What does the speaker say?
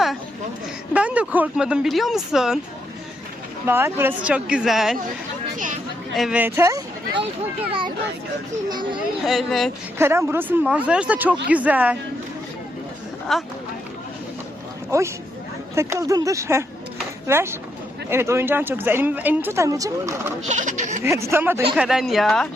Ben de korkmadım biliyor musun? Bak burası çok güzel. Evet. He? Evet. Karen, burasının manzarası da çok güzel. Ah. Oy. Takıldın, dur. Heh. Ver. Evet, oyuncağın çok güzel. Elini tut anneciğim. Tutamadın Karen ya.